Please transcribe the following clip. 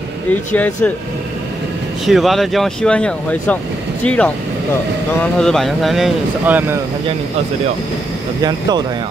1714 758的将西湾线回送基隆的刚刚特制版13.12 M 3026，这篇豆藤呀。